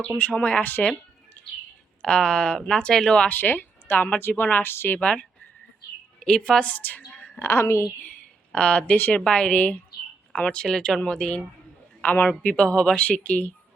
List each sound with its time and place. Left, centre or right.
0.2 s speech: left
0.6 s speech: left
2.0 s speech: centre
2.9 s speech: centre
3.2 s speech: left
4.6 s a woman's voice: left
4.9 s a woman's voice: centre
6.6 s speech: left
7.3 s a woman's voice: left
8.5 s speech: left
9.0 s speech: left
9.2 s speech: centre